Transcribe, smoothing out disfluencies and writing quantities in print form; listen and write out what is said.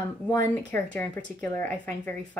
One character in particular I find very funny.